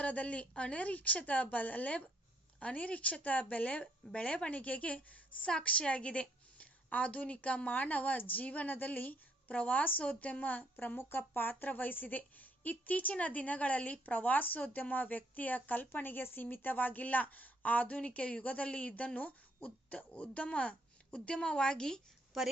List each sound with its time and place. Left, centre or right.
0.0 s a woman's voice: left
10.9 s a woman's voice: left; by 22.0 s centre
22.3 s a woman's voice: centre